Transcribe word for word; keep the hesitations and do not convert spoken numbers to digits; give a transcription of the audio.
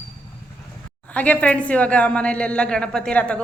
ಹಾಗೆ ಫ್ರೆಂಡ್ಸ್, ಇವಾಗ ಮನೇಲೆಲ್ಲ ಗಣಪತಿ ಎಲ್ಲ ತಗೋ.